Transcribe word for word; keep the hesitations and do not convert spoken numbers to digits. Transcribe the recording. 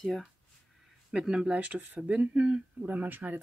Hier mit einem Bleistift verbinden oder man schneidet.